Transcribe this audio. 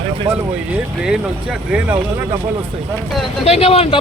డబ్బాలు పోయి డ్రైన్ వచ్చి ఆ డ్రైన్ అవతల డబ్బాలు వస్తాయి. ఇంకా.